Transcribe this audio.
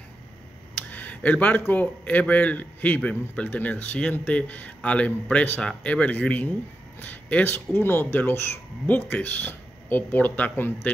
El barco Ever Given, perteneciente a la empresa Evergreen, es uno de los buques o portacontenedores.